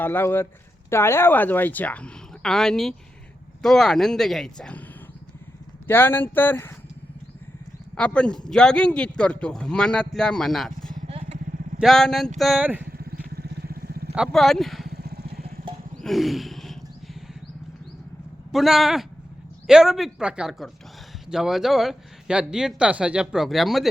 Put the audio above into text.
तालावर टाळ्या वाजवायच्या आणि तो आनंद घ्यायचा. त्यानंतर आपण जॉगिंग गीत करतो मनातल्या मनात. त्यानंतर आपण पुन्हा एरोबिक प्रकार करतो. जवळजवळ या 1.5 तासाच्या प्रोग्रॅममध्ये.